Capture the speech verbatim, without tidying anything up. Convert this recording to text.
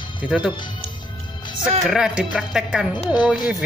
Ditutup. Segera dipraktekkan. Oh, ini.